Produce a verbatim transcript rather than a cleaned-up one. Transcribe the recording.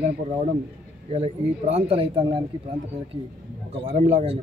రావడం ఇలా ఈ ప్రాంత రైతాంగానికి, ప్రాంత ప్రజలకి ఒక వరంలాగా.